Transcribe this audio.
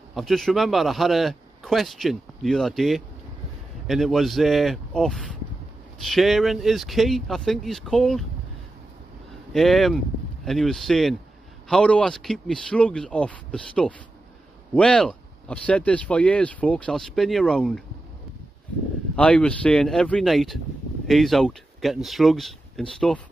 I've just remembered I had a question the other day, and it was off Sharing is Key, I think he's called. And he was saying, how do I keep me slugs off the stuff? Well, I've said this for years, folks, I'll spin you round. I was saying every night he's out getting slugs and stuff.